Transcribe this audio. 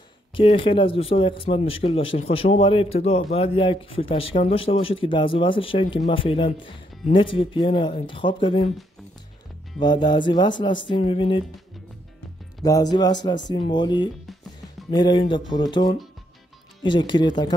که خیلی از دوستا در قسمت مشکل داشتیم. خب شما برای ابتدا باید یک فیلتر شکن داشته باشید که در از وصل شین که ما فعلا NetVPN انتخاب کردیم و در از وصل هستیم. می‌بینید در از وصل هستیم. ولی می‌رویم در پروتون، اینجا create.